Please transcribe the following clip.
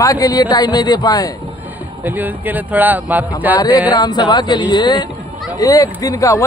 के लिए टाइम नहीं दे पाए। चलिए उसके लिए थोड़ा माफी चाहते हैं हमारे ग्राम सभा के लिए एक दिन का।